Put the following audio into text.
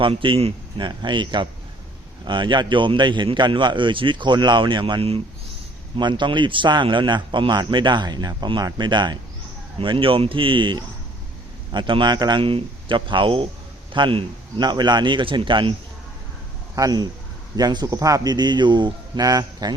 ความจริงนะให้กับ ญาติโยมได้เห็นกันว่าชีวิตคนเราเนี่ย มันต้องรีบสร้างแล้วนะประมาทไม่ได้นะประมาทไม่ได้ เหมือนโยมที่ อาตมากำลังจะเผาท่านณเวลานี้ก็เช่นกัน ท่านยังสุขภาพดีๆอยู่นะแข็ง